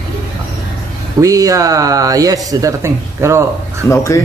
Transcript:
Yes, darating. Pero Na okay.